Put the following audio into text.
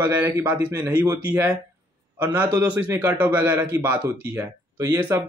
वगैरह की बात इसमें नहीं होती है और ना तो दोस्तों इसमें कट ऑफ वगैरह की बात होती है। तो ये सब।